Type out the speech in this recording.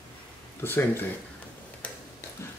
The same thing.